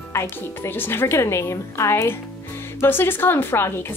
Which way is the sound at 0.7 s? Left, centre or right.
Left.